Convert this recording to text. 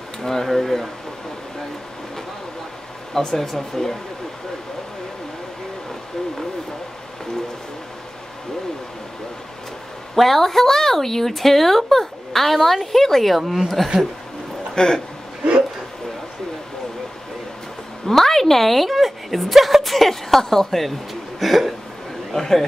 Alright, here we go. I'll save some for you. Well, hello, YouTube! I'm on helium. My name is Dalton Holland. Alright.